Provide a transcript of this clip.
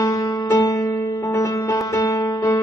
(no speech)